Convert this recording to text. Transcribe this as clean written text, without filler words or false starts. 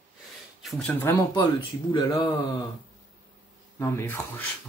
Il fonctionne vraiment pas le tube, là là. Non mais franchement.